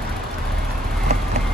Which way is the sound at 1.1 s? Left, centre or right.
Right.